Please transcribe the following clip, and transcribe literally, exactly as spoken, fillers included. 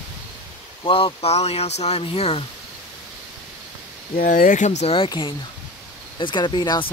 Well, finally outside I'm here. Yeah, here comes the hurricane. It's gotta be outside.